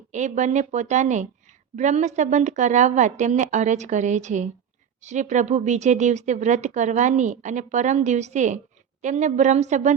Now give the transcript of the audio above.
એ બંને પોતાને બ્રહ્મસંબંધ કરાવવા તેમને અરજ કરે છે. શ્રી પ્રભુ બીજે દિવસે વ્રત કરવાની અને પરમ દિવસે તેમને બ્રહ્મસંબંધ.